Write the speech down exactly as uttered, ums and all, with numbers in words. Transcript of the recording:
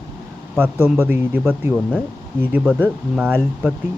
പത്തൊമ്പത് ഇരുപത്തി ഒന്ന്, ഇരുപത് നാൽപ്പത്തി.